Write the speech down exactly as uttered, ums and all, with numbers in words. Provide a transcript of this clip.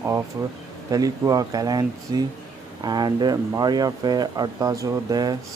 Of Taliqua Clancy and Maria Fe Artacho de.